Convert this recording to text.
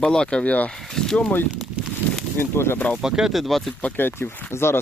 Балакав я з Тьомою, він теж брав пакети, 20 пакетів. Зараз.